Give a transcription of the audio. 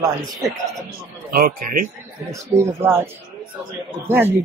Light is fixed. Okay. And the speed of light, but then you